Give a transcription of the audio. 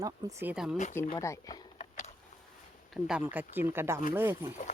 เนาะมันสีดำมันกินบ่ได้ กันดำก็กินกระดำเลยนี่